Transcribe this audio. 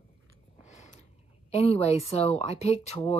Anyway, so I picked toys.